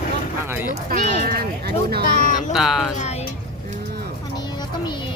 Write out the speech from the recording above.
บ้างอันนี้ ลูกตาลอ่ะดูน้อง น้ำตาล อืม อันนี้แล้วก็มี